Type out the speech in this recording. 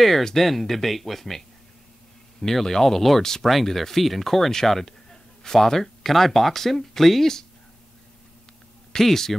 Then debate with me. Nearly all the lords sprang to their feet, and Qhorin shouted, "Father, can I box him, please?" "Peace, your